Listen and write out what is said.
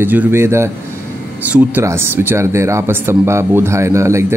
Yajurveda sutras which are there, Apastamba, Bodhayana, like that.